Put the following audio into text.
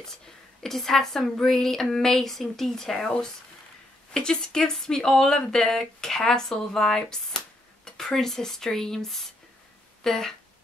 It just has some really amazing details. It just gives me all of the castle vibes, the princess dreams, the